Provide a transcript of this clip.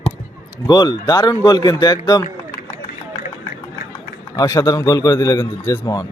গোল, দারুণ গোল কিন্তু, একদম অসাধারণ গোল করে দিল কিন্তু জেসমন।